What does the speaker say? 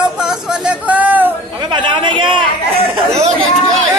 पास वाले को। अबे बादाम है क्या?